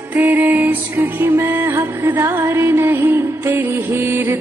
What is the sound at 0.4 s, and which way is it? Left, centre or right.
Music, right.